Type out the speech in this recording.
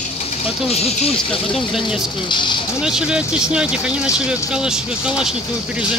Потом с Гуцульской, потом в Донецкую. Мы начали оттеснять их, они начали Калашниковы перезаряжать.